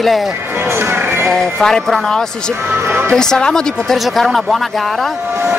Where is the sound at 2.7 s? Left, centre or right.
Right.